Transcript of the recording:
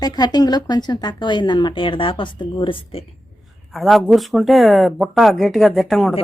అంటే కటింగ్లో కొంచెం తక్కువ అయిందనమాట, ఏడు దాకా వస్తుంది గూరిస్తే. అలా గూర్చుకుంటే బుట్ట గట్టిగా దిట్టంగా ఉంటుంది.